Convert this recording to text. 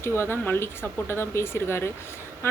தான் மல்லிக்கு சப்போர்ட்டாக தான் பேசியிருக்காரு.